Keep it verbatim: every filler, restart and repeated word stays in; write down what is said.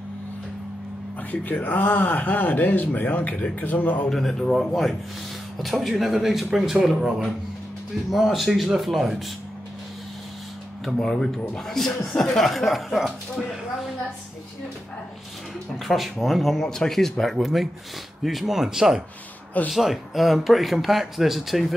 I keep getting, ah, ah, there's me, I get it, because I'm not holding it the right way. I told you you never need to bring toilet roll in. My C's left loads. Don't worry, we brought loads. I crushed mine. I might take his back with me, use mine. So, as I say, um, pretty compact. There's a T V.